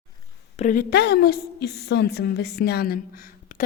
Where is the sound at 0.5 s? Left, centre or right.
Left.